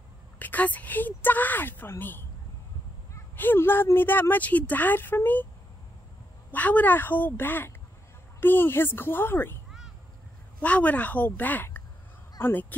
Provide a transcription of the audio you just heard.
Because he died for me. He loved me that much. He died for me. Why would I hold back being his glory? Why would I hold back on the